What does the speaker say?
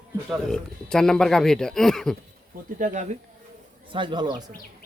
4 number গাভী এটা। প্রতিটা গাভী সাইজ ভালো আছে।